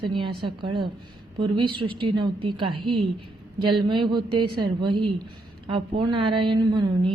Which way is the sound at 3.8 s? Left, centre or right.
Centre.